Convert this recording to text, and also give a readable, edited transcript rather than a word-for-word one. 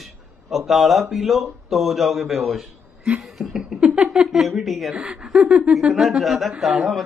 और काढ़ा P low तो हो जाओगे बेहोश। ये भी ठीक है ना, इतना ज्यादा काढ़ा।